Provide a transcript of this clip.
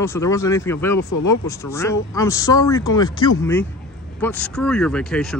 So there wasn't anything available for the locals to rent. So I'm sorry, con excuse me, but screw your vacation.